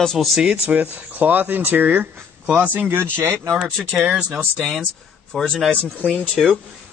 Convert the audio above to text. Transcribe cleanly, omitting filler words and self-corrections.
Adjustable seats with cloth interior. Cloth's in good shape, no rips or tears, no stains. Floors are nice and clean too.